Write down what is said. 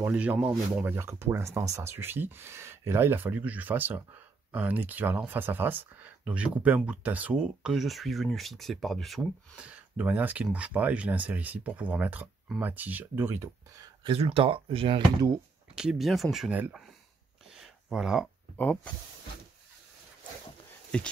Bon, légèrement, mais bon, on va dire que pour l'instant, ça suffit. Et là, il a fallu que je lui fasse un équivalent face à face. Donc j'ai coupé un bout de tasseau que je suis venu fixer par-dessous, de manière à ce qu'il ne bouge pas, et je l'ai inséré ici pour pouvoir mettre ma tige de rideau. Résultat, j'ai un rideau qui est bien fonctionnel. Voilà, hop. Et qui